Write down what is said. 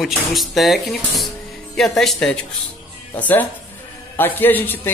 Motivos técnicos e até estéticos, tá certo? Aqui a gente tem